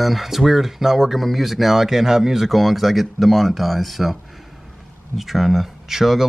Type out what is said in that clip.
And it's weird not working with music now. I can't have music on because I get demonetized. So I'm just trying to chug